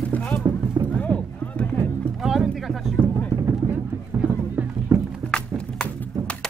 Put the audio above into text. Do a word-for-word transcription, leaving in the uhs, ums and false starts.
Um, no, not on the head. No, I didn't think I touched you. Okay.